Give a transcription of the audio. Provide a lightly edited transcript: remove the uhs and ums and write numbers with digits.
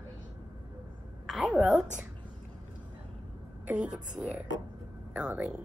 I wrote, if you can see it, I don't think you